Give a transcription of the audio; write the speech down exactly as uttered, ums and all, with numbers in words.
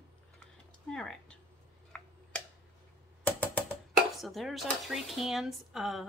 All right. So there's our three cans of